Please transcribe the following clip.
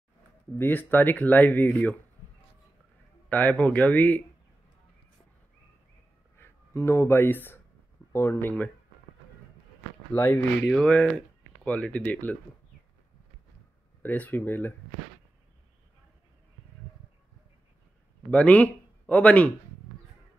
20 तारीख live video, time हो गया अभी 9:22 मॉर्निंग में। लाइव वीडियो है, क्वालिटी देख ले तू। रेस फीमेल है। बनी ओ बनी।